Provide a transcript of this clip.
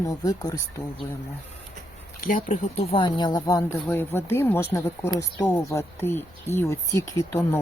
Використовуємо. Для приготування лавандової води можна використовувати і оці квітоноси.